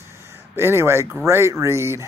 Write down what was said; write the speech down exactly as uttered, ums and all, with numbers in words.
But anyway, great read.